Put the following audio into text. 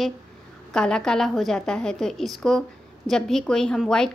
काला काला हो जाता है। तो इसको जब भी कोई हम वाइट।